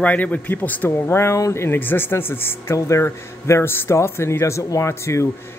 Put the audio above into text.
It with people still around in existence. It's still their stuff, and he doesn't want to